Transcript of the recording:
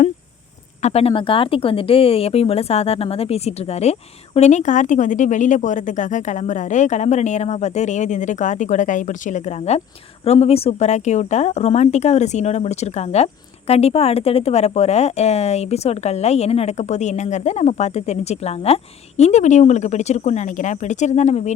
அப்போ நம்ம கார்த்திக் வந்துட்டு எப்பயும் போல் சாதாரணமாக தான் பேசிகிட்டு இருக்காரு. உடனே கார்த்திக் வந்துட்டு வெளியில் போகிறதுக்காக கிளம்புறாரு. கிளம்புற நேரமாக பார்த்து ரேவதி வந்துட்டு கார்த்திக்கோட கைப்பிடிச்சு இழுக்கிறாங்க. ரொம்பவே சூப்பராக க்யூட்டாக ரொமான்டிக்காக ஒரு சீனோட முடிச்சிருக்காங்க. கண்டிப்பாக அடுத்தடுத்து வரப்போகிற எபிசோட்களில் என்ன நடக்க போகுது என்னங்கிறத நம்ம பார்த்து தெரிஞ்சுக்கலாங்க. இந்த வீடியோ உங்களுக்கு பிடிச்சிருக்கும்னு நினைக்கிறேன். பிடிச்சிருந்தா நம்ம